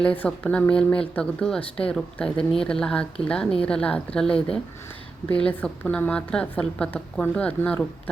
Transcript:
ಸೊಪ್ಪನ್ನ ಮೇಲ್ಮೇಲೆ ತೆಗೆದು ಅಷ್ಟೇ ರುಬ್ತಾ ಇದೆ. ನೀರೆಲ್ಲ ಹಾಕಿಲ್ಲ, ನೀರೆಲ್ಲ ಅದರಲ್ಲೇ ಇದೆ. ಬೇಳೆ ಸೊಪ್ಪನ್ನ ಮಾತ್ರ ಸ್ವಲ್ಪ ತಕ್ಕೊಂಡು ಅದನ್ನ ರುಬ್ತಾ.